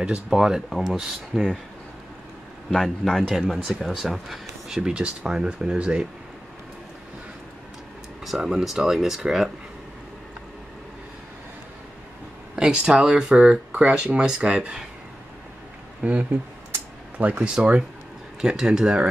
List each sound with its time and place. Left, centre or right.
0.3 s speech: centre
2.7 s a man's voice: centre
8.3 s speech: centre
12.5 s speech: centre
16.0 s speech: right
17.4 s speech: centre